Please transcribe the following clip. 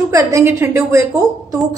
कर देंगे ठंडे हुए को तो वो।